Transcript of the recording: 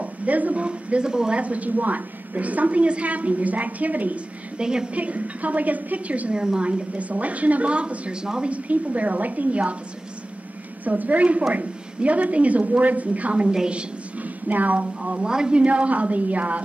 Visible, visible, that's what you want. There's something is happening, there's activities. They have public has pictures in their mind of this election of officers and all these people there electing the officers. So it's very important. The other thing is awards and commendations. Now, a lot of you know how the